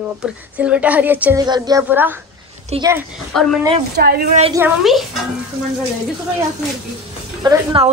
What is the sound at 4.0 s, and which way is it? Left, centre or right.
Speech, right.